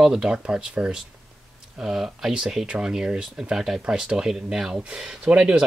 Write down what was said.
All the dark parts first. I used to hate drawing ears. In fact, I probably still hate it now. So what I do is